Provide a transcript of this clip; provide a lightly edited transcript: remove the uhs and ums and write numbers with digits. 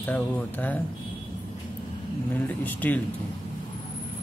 वो होता है मिल्ड स्टील की।